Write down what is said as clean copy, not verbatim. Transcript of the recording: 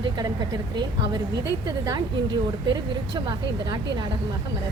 கடன் பட்டிருக்கிறேன். அவர் விதைத்ததுதான் இன்று ஒரு பெரு விருட்சமாக இந்த நாட்டிய நாடகமாக மலர்.